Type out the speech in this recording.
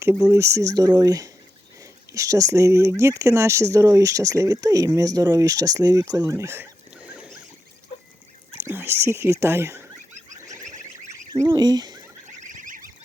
Були всі здорові і щасливі. Як дітки наші здорові і щасливі, то і ми здорові і щасливі коло них. Всіх вітаю. Ну і.